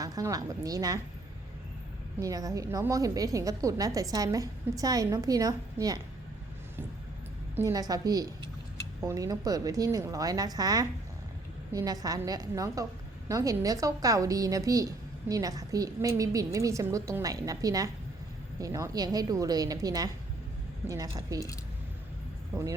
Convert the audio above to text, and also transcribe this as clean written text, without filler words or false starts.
ข้างหลังแบบนี้นะ นี่นะคะพี่น้องมองเห็นไปเห็นกระตุดนะ แต่ใช่ไหมไม่ใช่เนาะพี่เนาะเนี่ย นี่นะคะพี่ องค์นี้น้องเปิดไว้ที่100นะคะ นี่นะคะ เนื้อน้องก็น้องเห็นเนื้อเก่าๆดีนะพี่นี่นะคะ พี่ไม่มีบิ่นไม่มีชำรุดตรงไหนนะพี่นะ นี่น้องเอียงให้ดูเลยนะพี่นะ นี่นะคะพี่ ตรงนี้